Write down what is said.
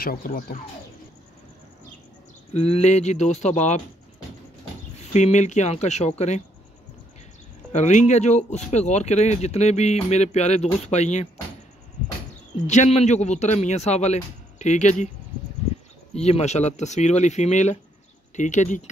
शौक करवाता हूँ। ले जी दोस्त, अब आप फीमेल की आंख का शौक करें। रिंग है जो उस पर गौर करें, जितने भी मेरे प्यारे दोस्त भाई हैं, जनमन जो कबूतर है मियाँ साहब वाले, ठीक है जी। ये माशाल्लाह तस्वीर वाली फ़ीमेल है, ठीक है जी।